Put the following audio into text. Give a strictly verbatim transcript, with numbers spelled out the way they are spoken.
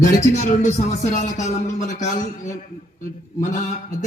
గడిచిన రెండు సంవత్సరాల కాలంలో మన కాల్ మన.